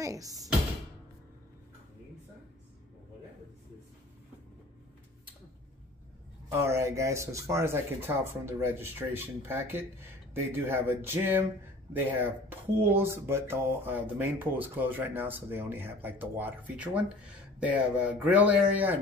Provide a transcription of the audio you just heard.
Nice. Clean size? Well, whatever this is. All right, guys, so as far as I can tell from the registration packet, they do have a gym, they have pools, but the main pool is closed right now, so they only have like the water feature one. They have a grill area.